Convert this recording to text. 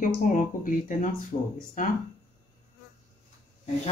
Eu coloco o glitter nas flores, tá? Eu já